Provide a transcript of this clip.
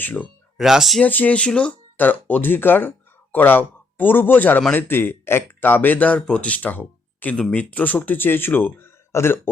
Russia চেয়েছিল তার অধিকার করা পূর্ব জার্মানিতে এক তাবেদার প্রতিষ্ঠা হোক, কিন্তু মিত্র শক্তি চেয়েছিল তাদের।